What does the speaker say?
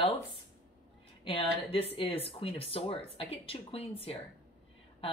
And this is Queen of Swords. I get two queens here.